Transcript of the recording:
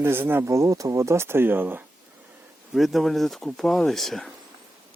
Низина болото, вода стояла. Видно, вони тут купалися.